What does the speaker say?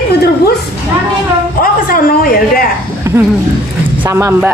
Bu Trubus? Oh, ke sono ya udah. Sama Mbak.